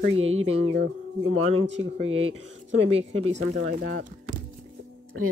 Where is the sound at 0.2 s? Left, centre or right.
Right.